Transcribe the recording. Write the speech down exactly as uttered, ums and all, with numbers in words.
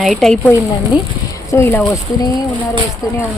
Night అయిపోయిందండి. So ఇలా వస్తూనే ఉన్నారు, వస్తూనే ఉన్నారు.